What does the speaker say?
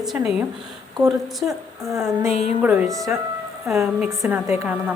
വെളിച്ചെണ്ണയും കുറച്ച് നെയ്യും കൂടെ ഒഴിച്ച് മിക്സിനകത്തേക്കാണ്.